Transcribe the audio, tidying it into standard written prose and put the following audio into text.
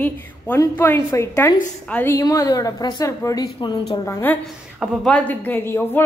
1.5 tons அதிகமாக அதோட pressure produce பண்ணுன்னு சொல்கிறாங்க. அப்போ பார்த்துக்க இது எவ்வளோ.